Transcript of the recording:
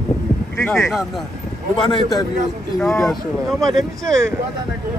Non, non, non. Nou pa nan entèvyou imigrasyon la. Non, mande misye.